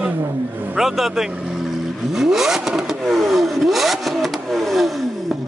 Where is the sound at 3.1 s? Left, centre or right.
Centre.